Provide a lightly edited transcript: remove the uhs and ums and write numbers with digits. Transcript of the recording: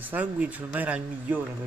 Sanguine secondo me era il migliore.